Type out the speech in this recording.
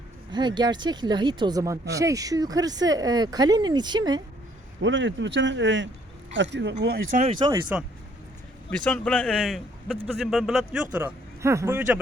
Ha, gerçek lahit o zaman. Ha. Şey, şu yukarısı kalenin içi mi? Bunun bütün eski bu insan. İnsan bizim bilet yoktur ha. Bu üç.